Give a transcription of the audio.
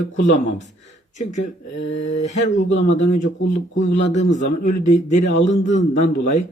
Kullanmamız. Çünkü her uygulamadan önce uyguladığımız zaman ölü deri alındığından dolayı.